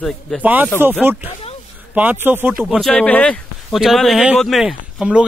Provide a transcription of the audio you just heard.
500 foot ऊपर ऊंचाई पे है, ऊंचाई पे है, गोद में हम लोग।